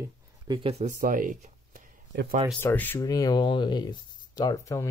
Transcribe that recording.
Because it's like, if I start shooting, it will only start filming.